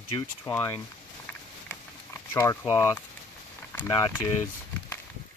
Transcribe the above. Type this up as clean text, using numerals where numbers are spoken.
Jute twine, char cloth, matches.